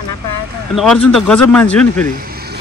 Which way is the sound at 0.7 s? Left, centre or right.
Centre.